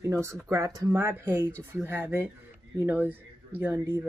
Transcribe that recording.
You know, subscribe to my page if you haven't. You know, it's Young Diva.